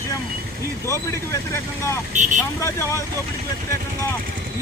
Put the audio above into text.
ఈ దోపిడీకి వ్యతిరేకంగా, సామ్రాజ్యవాద దోపిడీకి వ్యతిరేకంగా.